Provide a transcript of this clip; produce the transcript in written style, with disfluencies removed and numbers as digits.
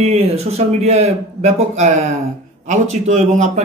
Social মিডিয়ায় ব্যাপক আলোচিত এবং আপনাকে।